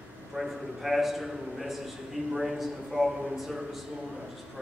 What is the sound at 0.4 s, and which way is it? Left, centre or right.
A man's voice, centre.